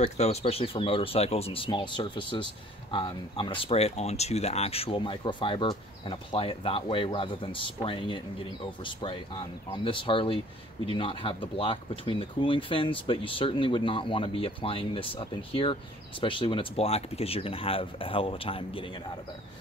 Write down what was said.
Trick though, especially for motorcycles and small surfaces, I'm going to spray it onto the actual microfiber and apply it that way rather than spraying it and getting overspray. On this Harley, we do not have the black between the cooling fins, but you certainly would not want to be applying this up in here, especially when it's black, because you're going to have a hell of a time getting it out of there.